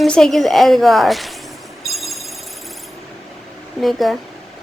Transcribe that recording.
28 Edgar. Mega.